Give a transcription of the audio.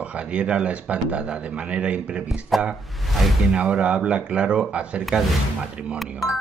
Jadiera la Espantada de manera imprevista, hay quien ahora habla claro acerca de su matrimonio.